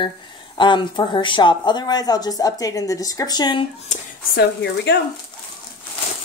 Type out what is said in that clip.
For her shop. Otherwise, I'll just update in the description. So here we go.